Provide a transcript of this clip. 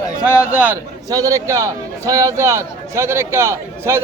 6000, 6000 একা, 6000, 6000 একা, 6000।